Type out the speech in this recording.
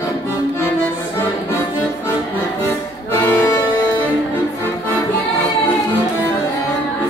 (no speech)